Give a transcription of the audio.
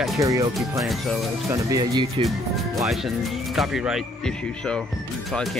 Got karaoke playing, so it's going to be a YouTube license copyright issue, so you probably can't.